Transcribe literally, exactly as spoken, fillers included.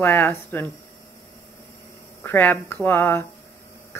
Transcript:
Clasp and crab claw.